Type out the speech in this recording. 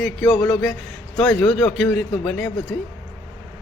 કેવો બ્લોગ હે, તોય જોજો કેવી રીતનું બને બધું.